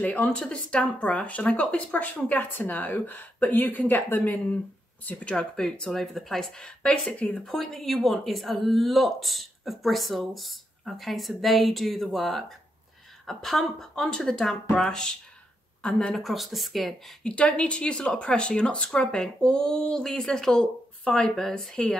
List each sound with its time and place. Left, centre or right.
0.2 s speech: left
5.3 s speech: centre
6.6 s speech: centre
7.4 s speech: centre
16.2 s speech: centre
17.2 s speech: centre
19.1 s speech: centre